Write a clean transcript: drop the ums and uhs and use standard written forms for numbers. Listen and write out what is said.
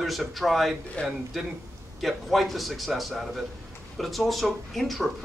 Others have tried and didn't get quite the success out of it. But it's also intrapreneur.